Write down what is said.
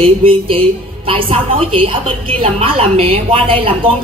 Quyền chị, tại sao nói chị ở bên kia làm má làm mẹ, qua đây làm con?